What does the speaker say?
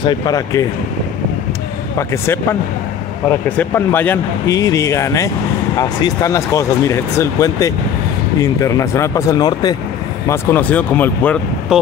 Ahí para que sepan, vayan y digan, ¿eh? Así están las cosas. Mire, este es el puente internacional Paso del Norte, más conocido como el Puerto.